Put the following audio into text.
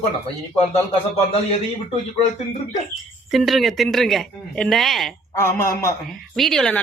நம்ம இனிப்பா இருந்தாலும் கசப்பா இருந்தாலும் எதையும் விட்டு வைக்க கூடாது, தின்றுங்க. தின்றுங்க தின்றுங்க. என்ன? ஆமா ஆமா. வீடியோல.